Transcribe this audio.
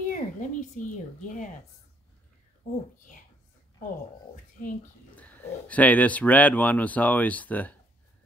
Here, let me see you. Yes. Oh, yes. Oh, thank you. Oh. Say, this red one was always the